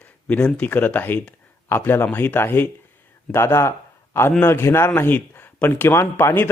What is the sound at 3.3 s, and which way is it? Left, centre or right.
Speech, left.